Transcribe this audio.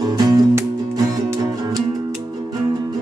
(no speech)